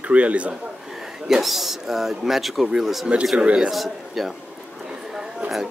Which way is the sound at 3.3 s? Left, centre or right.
Right.